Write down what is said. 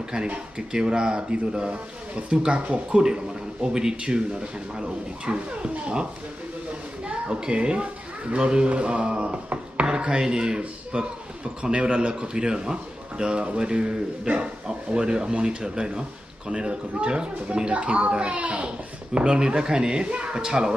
ခါန့ၣ် ကကဲဝဲဒၣ်ဒ်သိးဒီး ပသူကါကိးခိၣ်ဒဲးလီၤမး တခါန့ၣ် OBD2 နီၤ, တခါန့ၣ် ဘၣ်ဃးလၢ OBD2 နီၤ. Okay, တဘျီဒီး တၢ်တခါအံၤန့ၣ် ပ connect ဝဲဒၣ်လၢ computer နီၤ, ဒီးအဝဲဒၣ်အ monitor ဖျၢၣ်နီၤ, connect ဒီး computer ပကန့ၢ်ဒီး cable တၢ်ခါ, ဝံၤဘျီန့ၣ် တၢ်ခါအံၤန့ၣ် ပဆါလီၤဝဲ